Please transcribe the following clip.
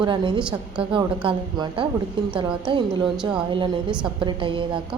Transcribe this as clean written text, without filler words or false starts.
కూర అనేది చక్కగా ఉడకాలన్నమాట. ఉడికిన తర్వాత ఇందులోంచి ఆయిల్ అనేది సపరేట్ అయ్యేదాకా.